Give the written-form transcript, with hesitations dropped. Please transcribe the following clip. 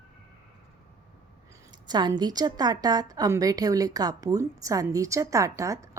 चांदीच्या ताटात आंबे ठेवले कापून, चांदीच्या ताटात.